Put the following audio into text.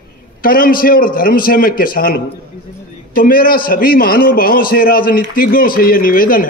कर्म से और धर्म से मैं किसान हूं। तो मेरा सभी महानुभावों से, राजनीतिज्ञों से यह निवेदन है।